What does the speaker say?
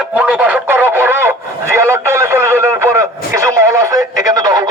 পুনর্বাসন করার পরও জিয়ালার চলে চলে চলে পর কিছু মহল আছে এখানে দখল।